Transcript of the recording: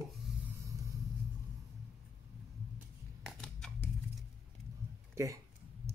Oke.